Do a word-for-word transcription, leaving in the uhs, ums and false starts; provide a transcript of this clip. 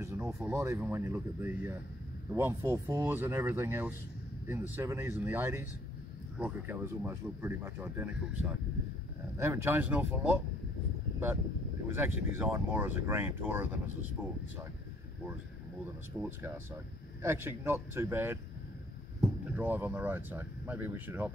An awful lot, even when you look at the uh, the one four fours and everything else in the seventies and the eighties. Rocker covers almost look pretty much identical. So uh, they haven't changed an awful lot, but it was actually designed more as a Grand Tourer than as a sport, so, or as more than a sports car. So actually not too bad to drive on the road. So maybe we should hop